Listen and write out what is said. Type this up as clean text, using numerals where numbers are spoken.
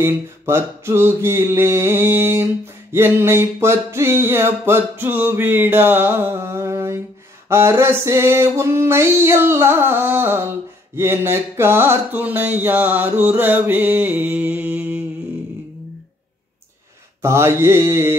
பற்றுகிலேன் என்னை பற்றிய பற்றுவிடாய். அரசே உன்னை எல்லால் எனக்கார் துணையாருறவே. தாயே.